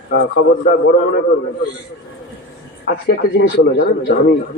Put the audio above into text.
খবরদার বড় মনে করবেন। আজকে একটা জিনিস হলো জানেন তো, আমি।